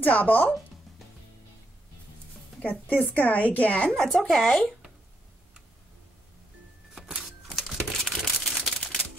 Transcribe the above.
Double. Got this guy again. That's okay.